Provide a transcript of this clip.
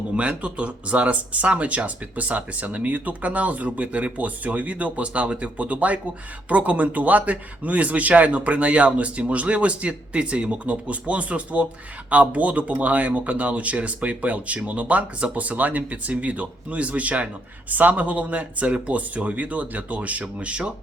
Моменту, то зараз саме час підписатися на мій YouTube канал, зробити репост цього відео, поставити вподобайку, прокоментувати. Ну і, звичайно, при наявності можливості тицяємо кнопку спонсорство або допомагаємо каналу через PayPal чи Monobank за посиланням під цим відео. Ну і, звичайно, саме головне — це репост цього відео для того, щоб ми що?